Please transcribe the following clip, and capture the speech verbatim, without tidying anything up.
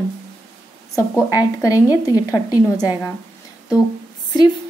सबको ऐड करेंगे तो ये थर्टीन हो जाएगा। तो सिर्फ।